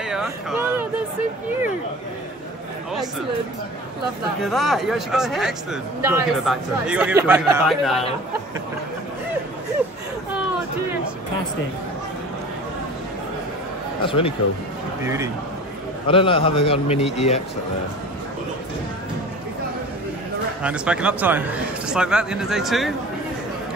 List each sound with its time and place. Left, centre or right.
0.0 s a sound: centre
4.4 s a man's voice: centre
14.0 s a man's voice: centre
16.1 s a man's voice: centre
20.6 s a man's voice: centre